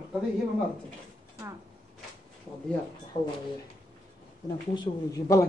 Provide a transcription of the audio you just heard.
Warqadihiiba maaragtay. Waa diyaar. Waxa waaye inaan kuu soo wareejiyo ballan.